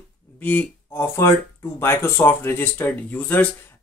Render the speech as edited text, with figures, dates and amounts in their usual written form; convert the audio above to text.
be offered to Microsoft registered users.